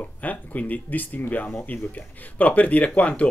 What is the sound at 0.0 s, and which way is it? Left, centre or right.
Speech, left.